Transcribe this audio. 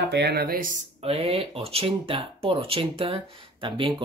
Peana de 80 por 80, también con